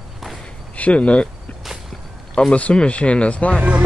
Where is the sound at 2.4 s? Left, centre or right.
Left.